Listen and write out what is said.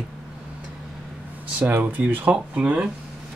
So we've used hot glue.